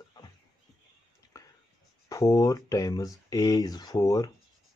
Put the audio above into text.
4 times a is 4.